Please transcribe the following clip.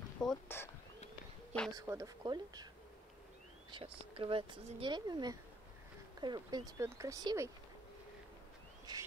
Вот один из входов в колледж. Сейчас скрывается за деревьями. В принципе, он красивый.